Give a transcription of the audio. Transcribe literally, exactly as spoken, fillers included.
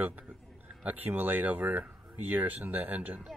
Accumulate over years in the engine.